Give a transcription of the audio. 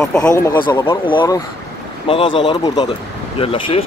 Bahalı mağazalar var. Onların mağazaları buradadır, yerləşir.